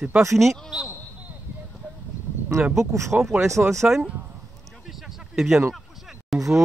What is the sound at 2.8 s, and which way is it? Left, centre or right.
Speech, right.